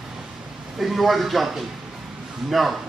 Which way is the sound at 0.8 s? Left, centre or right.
Centre.